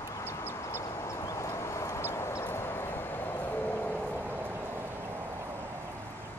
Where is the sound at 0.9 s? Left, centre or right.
Left.